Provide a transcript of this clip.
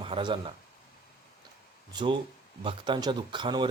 महाराजांना, जो भक्तांच्या दुःखांवर.